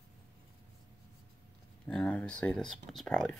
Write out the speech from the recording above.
And obviously this is probably